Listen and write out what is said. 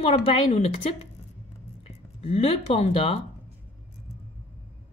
مربعين ونكتب le panda.